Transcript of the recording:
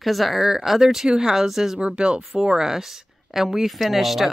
Because our other two houses were built for us, and we finished